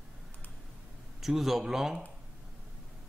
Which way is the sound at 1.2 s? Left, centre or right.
Centre.